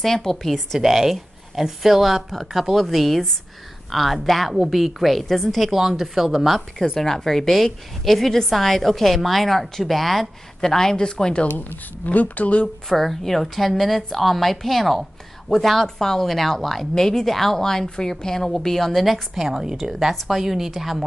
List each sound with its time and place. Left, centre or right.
0.0 s a woman's voice: centre
0.7 s a woman's voice: centre
5.7 s speech: centre
7.0 s a woman's voice: centre
11.4 s speech: left
12.8 s a woman's voice: centre